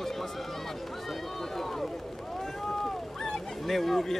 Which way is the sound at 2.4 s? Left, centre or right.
Centre.